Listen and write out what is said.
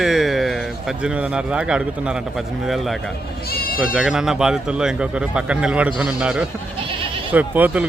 18.5 దాకా అడుగుతున్నారంట, 18,000 దాకా. సో జగనన్న బాధితుల్లో ఇంకొకరు పక్కన నిలబడుకొని ఉన్నారు. సో పోతులు.